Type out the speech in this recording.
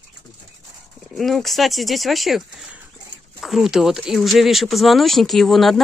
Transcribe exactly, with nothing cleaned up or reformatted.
Ну, кстати, здесь вообще круто. Вот и уже, видишь, и позвоночники, его одна.